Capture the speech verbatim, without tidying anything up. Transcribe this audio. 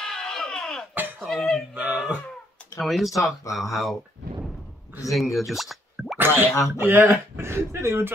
Oh no. Can we just talk about how Zinga just let it happen? Yeah. Didn't even try.